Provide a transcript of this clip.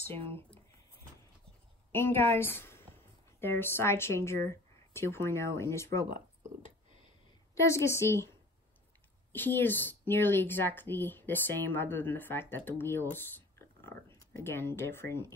Soon. And guys, there's PsyChanger 2.0 in his robot mode. As you can see, he is nearly exactly the same, other than the fact that the wheels are, again, different.